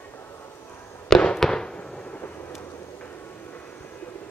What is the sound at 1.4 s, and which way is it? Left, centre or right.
Fireworks, centre.